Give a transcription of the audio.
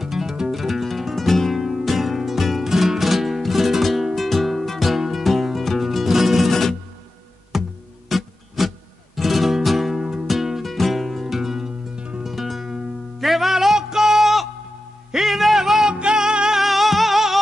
Que va loco y de boca.